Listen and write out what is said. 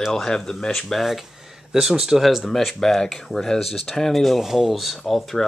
They all have the mesh back. This one still has the mesh back where it has just tiny little holes all throughout.